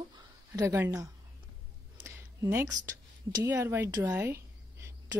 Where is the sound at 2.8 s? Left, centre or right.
Centre.